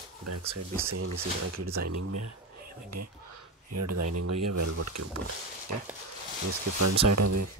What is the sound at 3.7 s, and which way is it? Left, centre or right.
Speech, right.